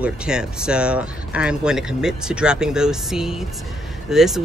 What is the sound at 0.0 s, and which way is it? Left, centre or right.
Speech, centre.